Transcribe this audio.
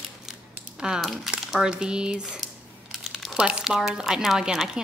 Are these Quest bars. Now again, I can't